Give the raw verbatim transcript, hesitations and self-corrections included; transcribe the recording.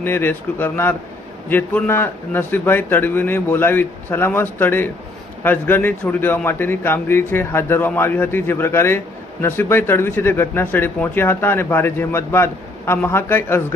Rescue કરનાર જેતપુરના નસીબભાઈ તડવીને બોલાવી સલામત સ્થળે અજગરને છોડી દેવા માટેની કામગીરી છે હાથ ધરવામાં આવી હતી. જે પ્રકારે નસીબભાઈ તડવી છે તે ઘટના સ્થળે પહોંચ્યા હતા અને ભારે જહેમત બાદ આ મહાકાય અજગર.